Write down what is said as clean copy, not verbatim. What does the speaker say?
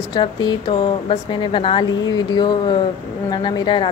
Disturb थी तो बस मैंने बना ली वीडियो, वरना मेरा।